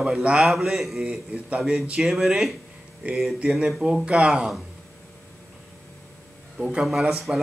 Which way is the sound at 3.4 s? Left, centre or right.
Centre.